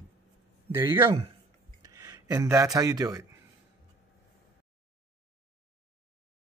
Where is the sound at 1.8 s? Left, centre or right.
Centre.